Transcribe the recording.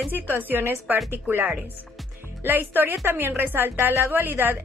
En situaciones particulares. La historia también resalta la dualidad.